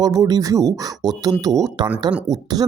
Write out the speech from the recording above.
পর্ব রিভিউ অত্যন্ত টানটান উত্তেজনা।